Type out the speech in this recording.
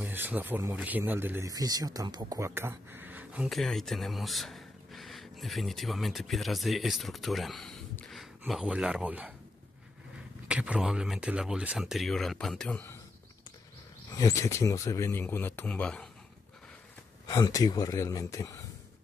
Es la forma original del edificio, tampoco acá, aunque ahí tenemos definitivamente piedras de estructura bajo el árbol, que probablemente el árbol es anterior al panteón, ya que aquí no se ve ninguna tumba antigua realmente.